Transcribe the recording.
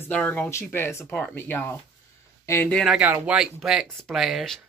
Darn on cheap ass apartment, y'all. And then I got a white backsplash.